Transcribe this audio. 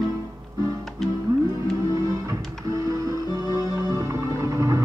(no speech)